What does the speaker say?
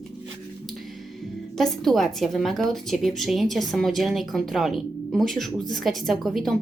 Ta sytuacja wymaga od Ciebie przejęcia samodzielnej kontroli. Musisz uzyskać całkowitą